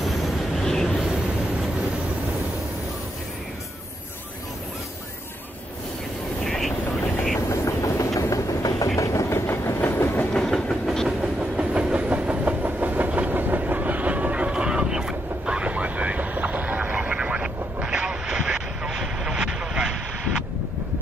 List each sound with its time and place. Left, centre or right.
0.0 s train: centre
6.4 s vehicle: centre
7.3 s train: left
10.3 s train: centre
11.1 s train: centre